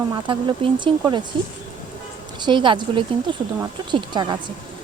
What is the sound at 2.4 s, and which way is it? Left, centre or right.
Speech, centre.